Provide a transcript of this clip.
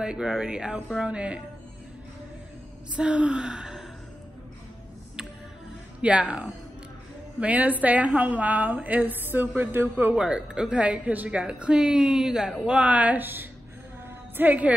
Like, we're already outgrown it. So yeah, being a stay-at-home mom is super duper work, okay? Because you gotta clean, you gotta wash, take care.